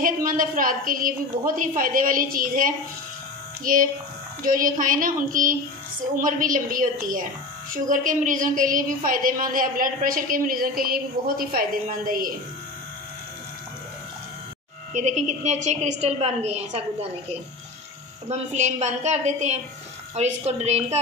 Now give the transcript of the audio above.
सेहतमंद अफराद के लिए भी बहुत ही फ़ायदे वाली चीज़ है ये। जो ये खाएँ ना उनकी उम्र भी लंबी होती है। शुगर के मरीज़ों के लिए भी फ़ायदेमंद है, ब्लड प्रेशर के मरीज़ों के लिए भी बहुत ही फ़ायदेमंद है ये। ये देखें कितने अच्छे क्रिस्टल बन गए हैं साबूदाने के। अब हम फ्लेम बंद कर देते हैं और इसको ड्रेन कर।